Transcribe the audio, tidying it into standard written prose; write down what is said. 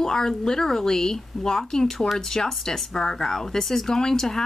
Are literally walking towards justice, Virgo. This is going to happen.